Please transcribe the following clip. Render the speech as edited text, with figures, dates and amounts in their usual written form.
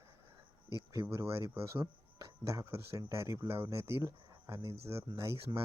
1 फेब्रुवारीपासून 10% टॅरिफ लावण्यात येईल आणि जर नाहीच.